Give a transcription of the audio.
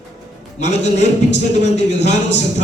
మనకు నేర్పించినటువంటి విధానం.